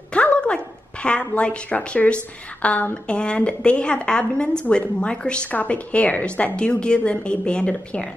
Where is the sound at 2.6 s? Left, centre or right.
Left.